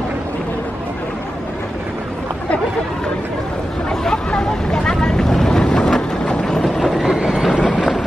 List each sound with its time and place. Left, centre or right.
3.9 s hubbub: centre
4.3 s boat: centre
6.8 s train: centre
7.2 s train: right
7.5 s vehicle: left